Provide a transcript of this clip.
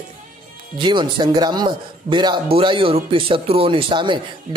જીવન સંગ્રામમાં બુરાઈઓ રૂપી શત્રુઓની સામે.